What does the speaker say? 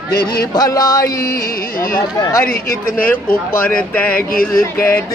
तेरी भलाई, अरे इतने ऊपर तै गिर के।